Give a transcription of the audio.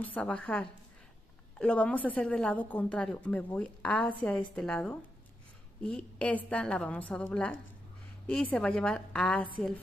Vamos a bajar. Lo vamos a hacer del lado contrario. Me voy hacia este lado y esta la vamos a doblar y se va a llevar hacia el